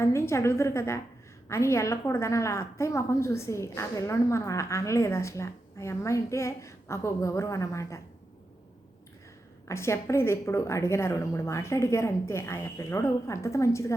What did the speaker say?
అందించి అడుగుదురు కదా అని వెళ్ళకూడదని అలా అత్తయ్య ముఖం చూసి ఆ పిల్లోడిని మనం అనలేదు అసలు. ఆ అమ్మాయి అంటే మాకు గౌరవం అన్నమాట. అది చెప్పలేదు ఎప్పుడు, అడిగిన 2-3 మాటలు అడిగారు అంతే. ఆ పిల్లోడు పద్ధతి మంచిది.